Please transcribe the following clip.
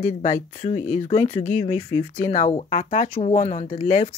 It by 2 is going to give me 15. I will attach one on the left.